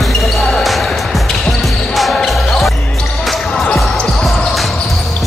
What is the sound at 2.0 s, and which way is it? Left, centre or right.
Basketball bounce, centre.